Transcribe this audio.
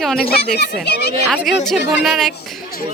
অনেকবার দেখছেন। আজকে হচ্ছে বন্যার এক।